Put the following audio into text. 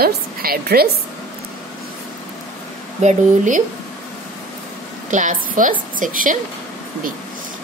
Address. Where do you live? Class first, section B.